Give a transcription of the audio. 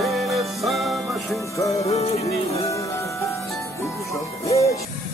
Вашим здоровьем.